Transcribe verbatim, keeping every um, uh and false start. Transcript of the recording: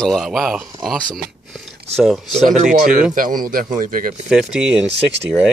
A lot. Wow, awesome. So, So underwater, seventy-two, that one will definitely pick up. fifty, and sixty, right?